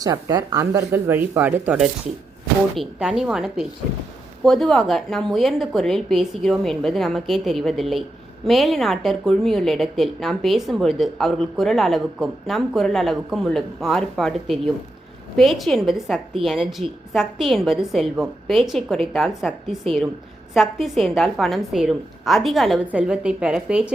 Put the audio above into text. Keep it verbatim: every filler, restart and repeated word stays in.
Chapter அன்பர்கள் வழிபாடு தொடர்ச்சி. ஃபோர்டீன் தனிவான பேச்சு. பொதுவாக நாம் உயர்ந்த குரலில் பேசுகிறோம் என்பது நமக்கே தெரிவதில்லை. மேலை நாட்டர் குழுமியுள்ள இடத்தில் நாம் பேசும்பொழுது அவர்கள் குரல் அளவுக்கும் நம் குரல் அளவுக்கும் உள்ள மாறுபாடு தெரியும். பேச்சு என்பது சக்தி, எனர்ஜி. சக்தி என்பது செல்வம். பேச்சை குறைத்தால் சக்தி சேரும். சக்தி சேர்ந்தால் பணம் சேரும். அதிக அளவு செல்வத்தை பெற பேச்சை.